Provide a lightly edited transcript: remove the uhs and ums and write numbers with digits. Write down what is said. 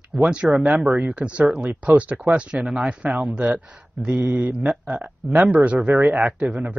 Once you're a member, you can certainly post a question, and I found that the members are very active and a